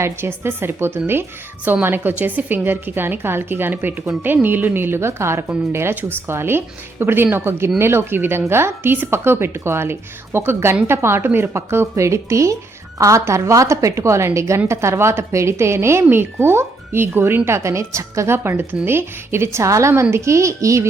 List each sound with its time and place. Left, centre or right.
0.0 s a woman's voice: right
11.5 s a woman's voice: right
19.9 s a woman's voice: right